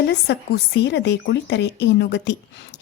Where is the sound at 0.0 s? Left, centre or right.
Left.